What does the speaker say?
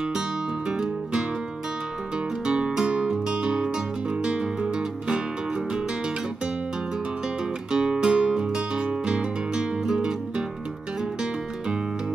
(no speech)